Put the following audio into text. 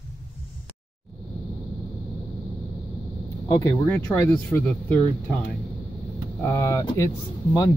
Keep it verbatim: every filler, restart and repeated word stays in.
Okay, we're gonna try this for the third time. Uh, it's Monday.